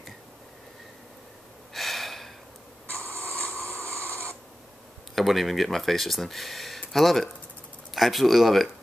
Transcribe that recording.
I wouldn't even get in my face just then. I love it. I absolutely love it.